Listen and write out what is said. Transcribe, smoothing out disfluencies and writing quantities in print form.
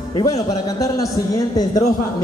Y bueno, para cantar la siguiente estrofa.